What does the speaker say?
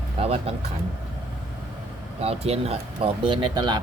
พระวัดบางขัน เราเทียนบอกเบอร์ในตลาด